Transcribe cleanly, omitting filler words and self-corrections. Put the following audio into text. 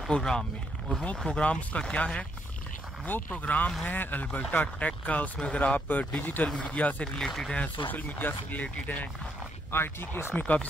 Programme में। और वो प्रोग्राम उसका क्या है? वो प्रोग्राम है अल्बर्टा टेक का। उसमें अगर आप डिजिटल मीडिया से रिलेटेड हैं, सोशल मीडिया से रिलेटेड हैं, IT के इसमें काफ़ी।